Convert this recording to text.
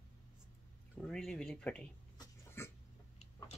Really, really pretty.